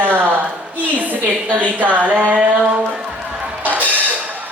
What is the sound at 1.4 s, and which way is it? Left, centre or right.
Speech, right.